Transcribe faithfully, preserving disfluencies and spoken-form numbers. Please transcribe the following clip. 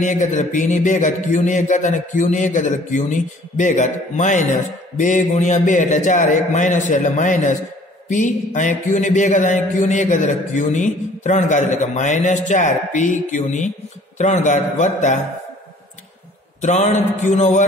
એક ઘાત એટલે પી ની બે ઘાત, ક્યુ ની એક ઘાત અને ક્યુ ની એક ઘાત એટલે ક્યુ ની બે ઘાત, માઇનસ બે ગુણ્યા બે એટલે ચાર, એક માઇનસ છે એટલે માઇનસ પી, અહીંયા ક્યુ ની બે ઘાત, અહીંયા ક્યુ ની એક ઘાત એટલે ક્યુ ની ત્રણ ઘાત, એટલે કે માઇનસ ચાર પી ક્યુ ની ત્રણ ઘાત વત્તા ત્રણ ક્યુ નો વર્ગ.